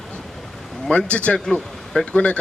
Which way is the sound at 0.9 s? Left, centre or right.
Left.